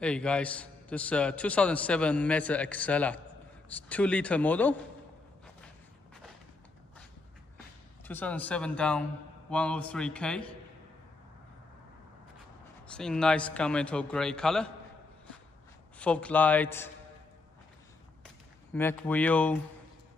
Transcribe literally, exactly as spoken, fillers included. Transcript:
Hey guys, this is a two thousand seven Mazda Axela, it's two liter model. two thousand seven down one oh three K. It's in nice gunmetal gray color. Fog light, mag wheel.